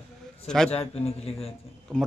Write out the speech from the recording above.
Sir, चाय पीने के लिए गए थे।